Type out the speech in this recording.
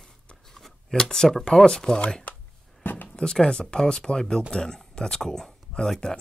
You got the separate power supply. This guy has the power supply built in. That's cool. I like that.